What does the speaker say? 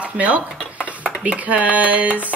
Milk because